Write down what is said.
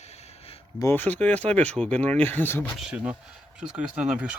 Bo wszystko jest na wierzchu. Generalnie zobaczcie, no wszystko jest na wierzchu.